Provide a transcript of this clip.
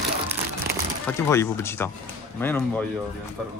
Fatti un po' di pubblicità. Ma io non voglio diventare un